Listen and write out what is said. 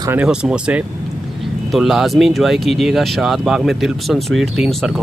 खाने हो समोसे तो लाजमी इंजॉय कीजिएगा। शाद बाग में दिलपसंद स्वीट 3 सड़कों।